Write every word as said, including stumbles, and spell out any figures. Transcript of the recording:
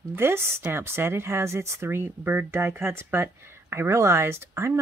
This stamp set, it has its three bird die cuts, but I realized I'm not.